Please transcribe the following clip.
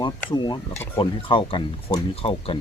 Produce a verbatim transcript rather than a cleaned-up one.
บสวบแล้วก็คนให้เข้ากัน คนให้เข้ากัน